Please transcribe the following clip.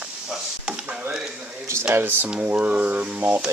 Just added some more malt.